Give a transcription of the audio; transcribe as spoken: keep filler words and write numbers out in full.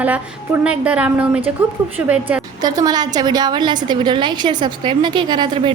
मला पुन्हा एकदा रामनवमीच्या खूप खूप शुभेच्छा. तर तुम्हाला आजचा व्हिडिओ आवडला असेल तर video like, share, subscribe नक्की करा. तर भेट.